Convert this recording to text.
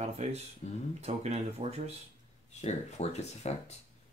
Battle phase. Token into Fortress. Sure. Fortress effect.